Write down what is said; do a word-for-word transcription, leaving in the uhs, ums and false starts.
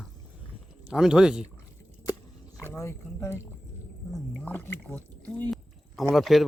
আমি ধরেছি। শালা এখানটায় মাল কি কতই। আমরা ফের।